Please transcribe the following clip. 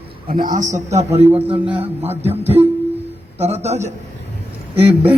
અને આ સત્તા પરિવર્તનના માધ્યમથી તરત જ એ બે.